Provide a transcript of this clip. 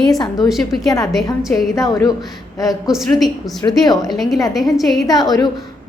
സന്തോഷിപ്പിക്കാൻ അദ്ദേഹം ചെയ്ത ഒരു കുസൃതിയോ അല്ലെങ്കിൽ അദ്ദേഹം ചെയ്ത ഒരു